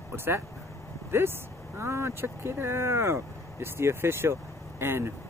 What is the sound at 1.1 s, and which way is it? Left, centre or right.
Speech, right.